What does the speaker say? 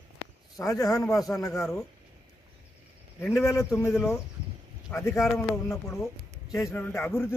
షాజహాన్ బాషా అన్న గారు 2009లో అధికారంలో ఉన్నప్పుడు చేసినటువంటి అభివృద్ధి.